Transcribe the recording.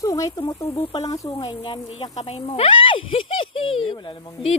Sungay, tumutubo pa lang ang sungay niyan. Iyang kamay mo. Hindi, wala namang Di.